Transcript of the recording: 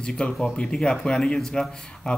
Physical copy, ठीक है। आपको यानी कि इसका।